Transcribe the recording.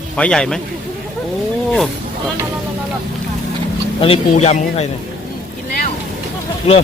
หอยใหญ่ไหม โอ้ อันนี้ปูยำของใครเนี่ย กินแล้ว เลย